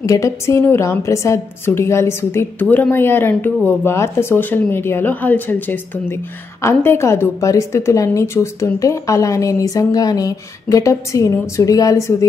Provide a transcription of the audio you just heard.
Getup Srinu, Ramprasad, Sudigali Sudheer దూరమయ్యారంటూ ఓ వార్త social మీడియాలో హల్చల్ చేస్తుంది. అంతేకాదు, పరిస్థితులన్నీ చూస్తుంటే అలానే నిజంగానే గెటప్ శ్రీను, సుడిగాలి సుధీర్.